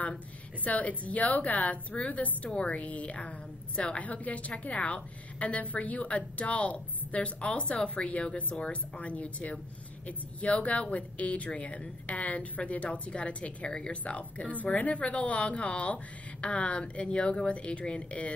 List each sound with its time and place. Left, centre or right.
0.7 s a woman's voice: left
8.5 s speech: left
9.0 s a woman's voice: left